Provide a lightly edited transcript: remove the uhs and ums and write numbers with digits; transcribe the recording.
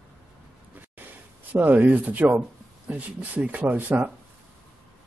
So here's the job, as you can see close up.